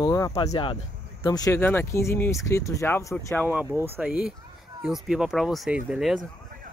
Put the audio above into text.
Ô, rapaziada, estamos chegando a 15 mil inscritos já. Vou sortear uma bolsa aí e uns pipa pra vocês, beleza?